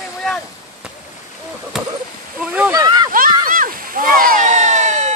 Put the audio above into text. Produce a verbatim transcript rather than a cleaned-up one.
Mo yan! Oh, yun!